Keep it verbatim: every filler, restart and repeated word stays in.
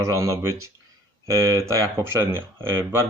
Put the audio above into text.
Może ono być tak jak poprzednio. Bardziej.